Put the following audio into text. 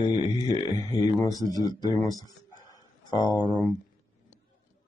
They must have followed him.